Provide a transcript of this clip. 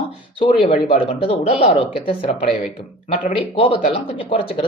சூரிய வழிபாடு பண்ணுறது உடல் ஆரோக்கியத்தை சிறப்படைய வைக்கும். மற்றபடி கோபத்தெல்லாம் கொஞ்சம் குறைச்சிக்கிறது.